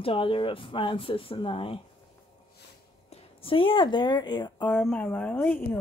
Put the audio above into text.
Daughter of Francis and I. So yeah, there are my Larlee.